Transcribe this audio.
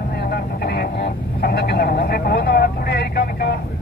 യഥാർത്ഥത്തിൽ ഈ ഖന്ദഖിൽ നടന്നത്. നമ്മൾ പോകുന്ന ഭാഗത്തൂടെ ആയിരിക്കാം മിക്കവാറും.